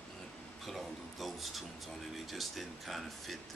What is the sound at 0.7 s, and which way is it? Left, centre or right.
Speech, centre.